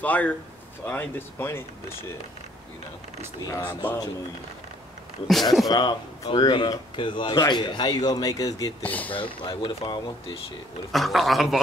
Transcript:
Fire. I ain't disappointed, but shit, you know. We ain't got no choice. Bomb on you. That's what I'm for real though. Cause like, shit, how you gonna make us get this, bro? Like, what if I don't want this shit? What if I want?